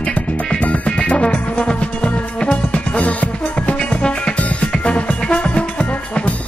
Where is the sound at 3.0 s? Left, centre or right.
Left.